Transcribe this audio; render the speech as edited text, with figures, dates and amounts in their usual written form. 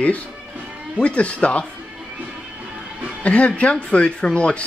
With the stuff and have junk food from like